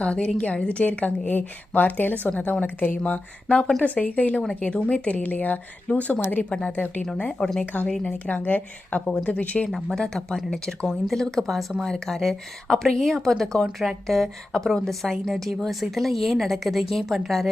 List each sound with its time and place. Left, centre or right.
0.0 s a woman's voice: left
6.5 s a woman's voice: centre
7.6 s speech: left
9.0 s a woman's voice: centre
9.4 s speech: left
9.9 s speech: centre